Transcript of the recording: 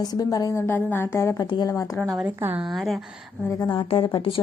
സുബിൻ പറയുന്നുണ്ട് അത് നാട്ടുകാരെ പറ്റിക്കൽ മാത്രമാണ്, അവരൊക്കെ ആരാ, അവരൊക്കെ നാട്ടുകാരെ പറ്റിച്ചു.